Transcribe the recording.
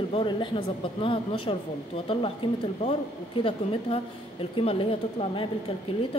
ال power اللي إحنا ظبطناها 12 فولت، واطلع قيمة ال power وكده قيمتها القيمة اللي هي تطلع معايا بال calculator.